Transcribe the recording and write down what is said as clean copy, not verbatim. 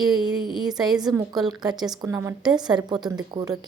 ఈ సైజు ముక్కలు కట్ చేసుకున్నామంటే సరిపోతుంది కూరకి.